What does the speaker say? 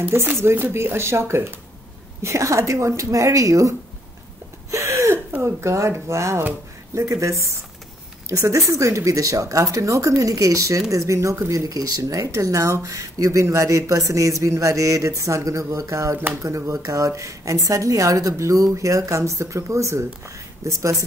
And this is going to be a shocker. Yeah, they want to marry you. Oh God, wow. Look at this. So this is going to be the shock. After no communication, there's been no communication, right? Till now, you've been worried, person A's been worried, it's not going to work out, not going to work out. And suddenly out of the blue, here comes the proposal. This person